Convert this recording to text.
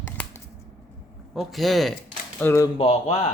โอเค เออลืมบอกว่า